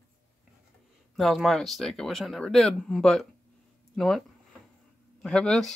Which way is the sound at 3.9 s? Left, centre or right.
Centre.